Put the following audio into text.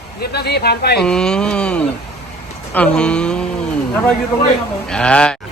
10 นาทีผ่านไป อืม อร่อยอยู่ตรงนี้ครับผม อ่า